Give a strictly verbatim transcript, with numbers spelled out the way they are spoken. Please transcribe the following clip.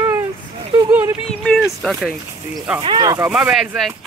You're gonna be missed. I can't see it. Oh, there I go. My bag, Zay.